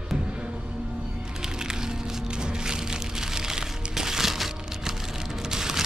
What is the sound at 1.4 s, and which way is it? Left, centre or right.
Music, centre.